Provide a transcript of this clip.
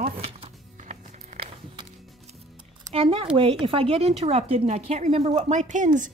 And that way, if I get interrupted and I can't remember what my pins